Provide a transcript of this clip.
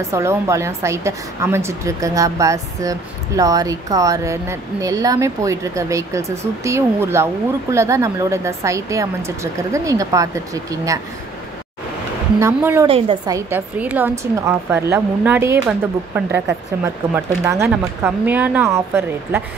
Solavampalayam site அமைஞ்சிட்ருக்குங்க. Bus, lorry, car எல்லாமே போயிட்டுருக்க vehicles சுற்றியும் ஊர் தான். ஊருக்குள்ளே தான் நம்மளோட இந்த சைட்டே அமைஞ்சிட்ருக்கிறது நீங்கள் பார்த்துட்ருக்கீங்க. நம்மளோட இந்த சைட்டை ஃப்ரீ லான்ச்சிங் ஆஃபரில் முன்னாடியே வந்து புக் பண்ணுற கஸ்டமருக்கு மட்டும்தாங்க நம்ம கம்மியான ஆஃபர் ரேட்டில்.